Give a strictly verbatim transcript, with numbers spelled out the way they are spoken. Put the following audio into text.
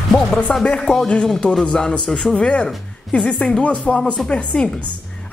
Bom, para saber qual disjuntor usar no seu chuveiro, existem duas formas super simples.